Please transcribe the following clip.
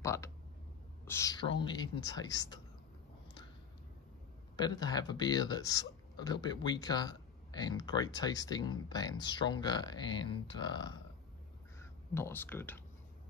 But strong in taste. Better to have a beer that's a little bit weaker and great tasting than stronger and not as good.